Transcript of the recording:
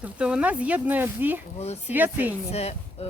Тобто вона з'єднує дві святині. Це.